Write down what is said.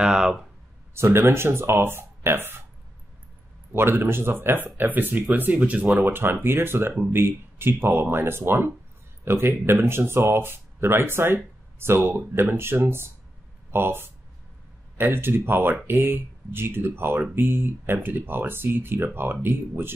Have so dimensions of F. What are the dimensions of F? F is frequency, which is 1 over time period, so that would be t power minus 1. Okay, dimensions of the right side. So dimensions of L to the power A, G to the power B, M to the power C, theta power D, which